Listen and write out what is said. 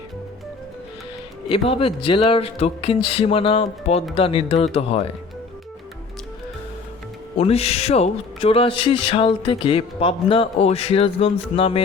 এভাবে জেলার দক্ষিণ সীমানা পদ্মা নির্ধারিত হয়। 1984 সাল থেকে পাবনা ও সিরাজগঞ্জ নামে।